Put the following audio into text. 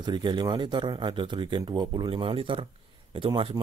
Jerigen 5 liter, ada jerigen 25 liter. Itu masih.